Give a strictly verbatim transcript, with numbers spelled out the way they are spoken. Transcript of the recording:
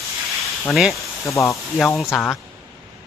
ตัวนี้กระบอกเอียงองศา